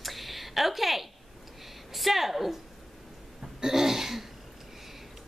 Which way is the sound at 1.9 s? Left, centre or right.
Centre.